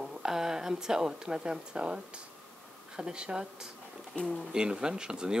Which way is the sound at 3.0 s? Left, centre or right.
Centre.